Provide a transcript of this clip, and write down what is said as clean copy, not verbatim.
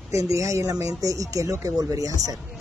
Tendrías ahí en la mente y qué es lo que volverías a hacer?